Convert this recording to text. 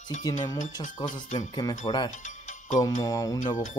Sí tiene muchas cosas que mejorar, como un nuevo juego.